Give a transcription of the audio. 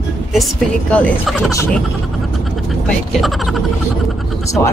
This vehicle is really shaky. Oh my God. So